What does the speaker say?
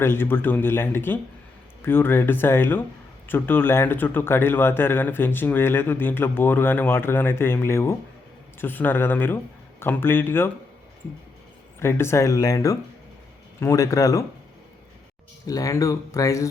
Eligibility ఉంది ల్యాండ్కి. Pure red soil. చుట్టూ ల్యాండ్ చుట్టూ కడీలు వాతారు కానీ ఫెన్సింగ్ వేయలేదు. దీంట్లో బోర్ కానీ వాటర్ కానీ అయితే ఏం లేవు. చూస్తున్నారు కదా మీరు, కంప్లీట్గా red soil land, 3 ఎకరాలు ల్యాండ్. ప్రైస్.